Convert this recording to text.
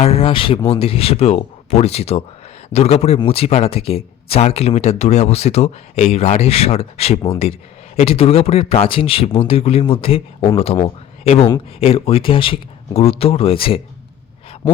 রাঢ়রা শিব মন্দির হিসেবেও পরিচিত। দুর্গাপুরের মুচিপাড়া থেকে 4 কিলোমিটার দূরে অবস্থিত এই রাঢ়েশ্বর শিব মন্দির। এটি দুর্গাপুরের প্রাচীন শিব মন্দিরগুলির মধ্যে অন্যতম এবং এর ঐতিহাসিক গুরুত্বও রয়েছে।